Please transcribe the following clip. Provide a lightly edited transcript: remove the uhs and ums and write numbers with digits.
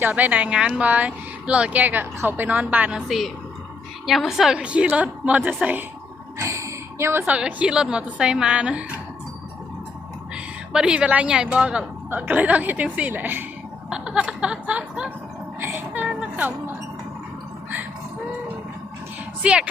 จอดไว้หน้างานบ่ แล้วแกก็เข้าไปนอนบ้านจั่งซี้ ยามมื้อเช้าก็ขี่รถมอเตอร์ไซค์ ยามมื้อเช้าก็ขี่รถมอเตอร์ไซค์มานะ บางทีเวลาย้ายบ่อก็เลยต้องเฮ็ดจั่งซี้แหละ น่าขำอะ เสีย